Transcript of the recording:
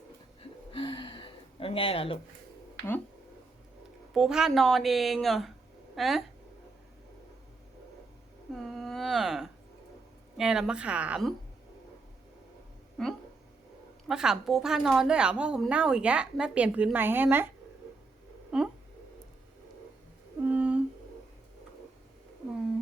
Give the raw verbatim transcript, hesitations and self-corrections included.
เป็นไงล่ะลูก หืม ปูผ้านอนเองเหรอฮะ เออ ไงล่ะมะขาม หืม มะขามปูผ้านอนด้วยเหรอผ้าห่มเน่าอีกแล้วแม่เปลี่ยนผืนใหม่ให้ไหม อืม อืม อืม